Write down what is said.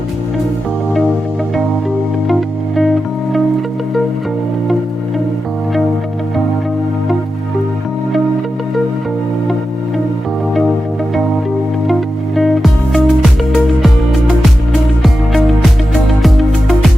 (no speech)